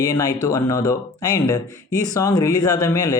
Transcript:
ಏನಾಯಿತು ಅನ್ನೋದು. ಆ್ಯಂಡ್ ಈ ಸಾಂಗ್ ರಿಲೀಸ್ ಆದ ಮೇಲೆ.